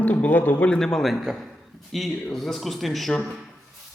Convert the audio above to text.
Була доволі немаленька. І в зв'язку з тим, що